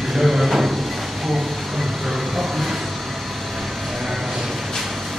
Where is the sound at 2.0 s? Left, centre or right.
Centre.